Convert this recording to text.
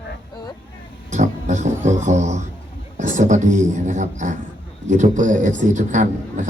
ครับนะครับก็ขอ สวัสดีนะครับ ยูทูบเบอร์ FC ทุกท่านนะครับ